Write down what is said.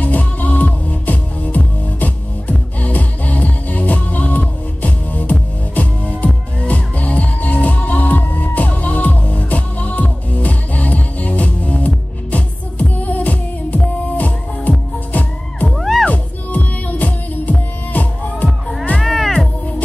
Come on. Na na na na na, come on. Na na na, come on, come on, come on. Na na na na. It's so good being bad. There's no way I'm turning back.